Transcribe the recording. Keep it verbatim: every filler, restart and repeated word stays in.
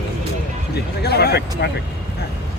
G, perfect perfect.